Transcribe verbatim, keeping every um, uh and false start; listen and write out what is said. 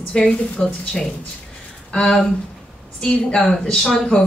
It's very difficult to change. Um, Steve, uh, Sean Covey.